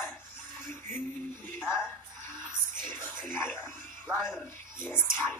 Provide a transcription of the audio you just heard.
Huh? Lion. Yes, tiger.